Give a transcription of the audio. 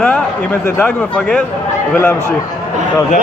עם איזה דג מפגר ולהמשיך. טוב, זה.